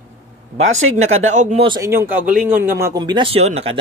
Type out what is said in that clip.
Basig nakadaog mo sa inyong kaugalingon nga mga kombinasyon, nakadaog.